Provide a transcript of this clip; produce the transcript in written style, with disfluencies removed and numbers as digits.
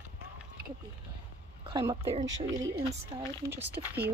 I could climb up there and show you the inside in just a few.